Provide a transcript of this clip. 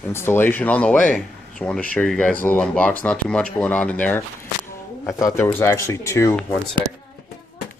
Installation on the way. Just wanted to show you guys a little unbox. Not too much going on in there. I thought there was actually two. One sec.